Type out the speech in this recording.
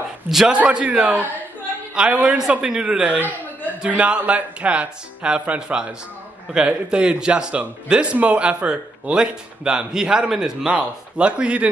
Just want you to know, I learned something new today. Do not let cats have French fries. Okay, if they ingest them. This mo effer licked them. He had them in his mouth. Luckily he didn't.